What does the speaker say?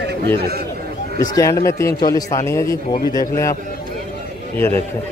ये देखिए इसके एंड में 3 चोलिस्तानी है जी, वो भी देख लें आप। ये देखें।